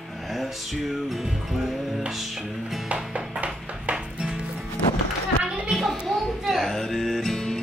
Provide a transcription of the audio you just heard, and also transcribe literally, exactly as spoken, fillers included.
I asked you a question. I'm gonna make a boulder. I didn't.